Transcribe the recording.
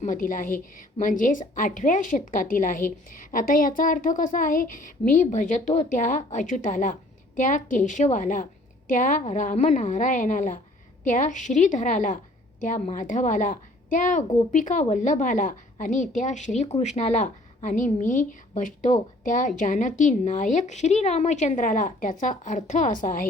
मधील आहे, म्हणजेच 8व्या शतकातील आहे. आता याचा अर्थ कसा आहे? मी भजतो त्या अच्युताला, त्या केशवाला, त्या रामनारायणाला, त्या श्रीधराला, त्या माधवाला, त्या गोपिका वल्लभाला आणि त्या श्रीकृष्णाला, आणि मी भजतो त्या जानकी नायक श्रीरामचंद्राला. त्याचा अर्थ असा आहे.